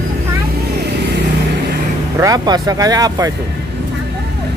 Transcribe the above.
Berapa? Kayak apa itu?